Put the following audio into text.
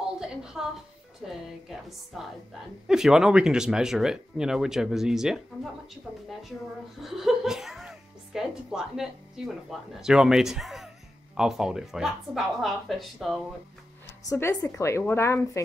Fold it in half to get us started then. If you want, or we can just measure it, you know, whichever's easier. I'm not much of a measurer. I'm scared to flatten it. Do you want to flatten it? Do you want me to? I'll fold it for you. That's about half-ish though. So basically what I'm thinking